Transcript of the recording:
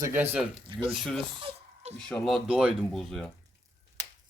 Gençler, görüşürüz. İnşallah dua edin bozoya.